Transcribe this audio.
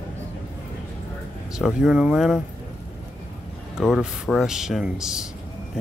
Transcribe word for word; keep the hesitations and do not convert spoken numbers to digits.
So if you're in Atlanta, go to Freshens.